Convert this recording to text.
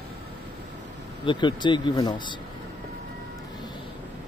The côté gouvernance.